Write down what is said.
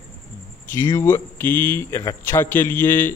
जीव की रक्षा के लिए।